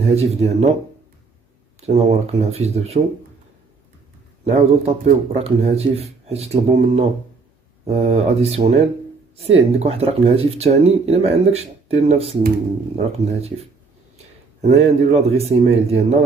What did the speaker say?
الهاتف ديالنا، هنا هو رقم الهاتف درتو. نعاودو نطابيو رقم الهاتف حيت طلبوا منا additionnel. Si عندك واحد رقم الهاتف ثاني، الا ما عندكش دير نفس رقم الهاتف. هنايا نديرو l'adresse email ديالنا.